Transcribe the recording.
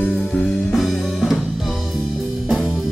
(no speech)